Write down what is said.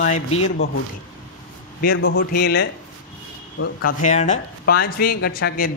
Beer ബഹൂട്ടി. Beer ബഹൂട്ടിയിൽ കഥയാണ്. പാഞ്ച്വീ കക്ഷ K.